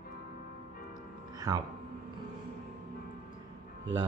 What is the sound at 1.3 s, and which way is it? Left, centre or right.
Music, centre.